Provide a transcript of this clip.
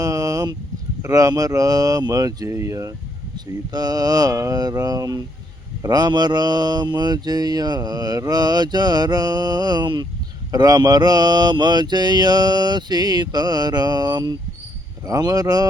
Rama Rama Jaya Sitaram, Rama Rama Jaya Rajaram, Rama Rama Jaya Sitaram, Rama Rama.